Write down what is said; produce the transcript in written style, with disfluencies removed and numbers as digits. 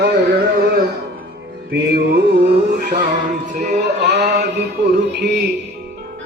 Arnav पियुषांचे आदिपुरुखी.